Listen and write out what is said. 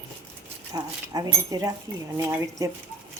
હા, આવી રીતે રાખી અને આવી રીતે.